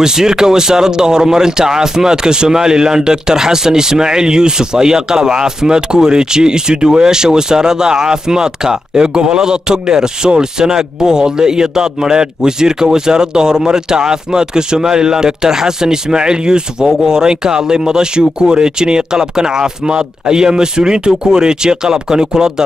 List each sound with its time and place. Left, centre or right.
0.0 s speech: centre